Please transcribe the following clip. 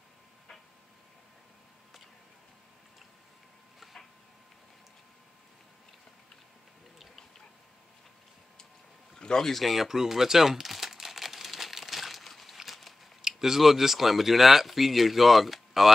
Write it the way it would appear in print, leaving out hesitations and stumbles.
Doggy's getting approval of it too. There's a little disclaimer. Do not feed your dog a lot.